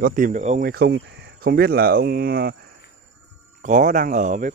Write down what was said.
Có tìm được ông hay không, không biết là ông có đang ở với.